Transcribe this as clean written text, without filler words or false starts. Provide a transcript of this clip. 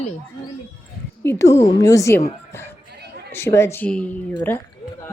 ಇದು ಮ್ಯೂಸಿಯಂ ಶಿವಾಜಿಯವರ.